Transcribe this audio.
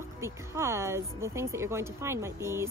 Because the things that you're going to find might be